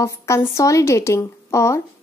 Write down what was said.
Of consolidating or